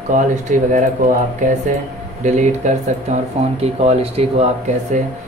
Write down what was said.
call history वगैरह को आप कैसे डिलीट कर सकते हैं और फ़ोन की कॉल हिस्ट्री को आप कैसे